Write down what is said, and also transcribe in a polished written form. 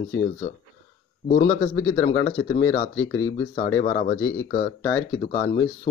News. Borunda कस्बे के धर्मकांटा क्षेत्र में रात्रि करीब 12:30 बजे एक टायर की दुकान में